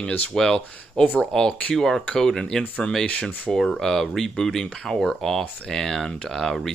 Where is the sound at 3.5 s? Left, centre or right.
Centre.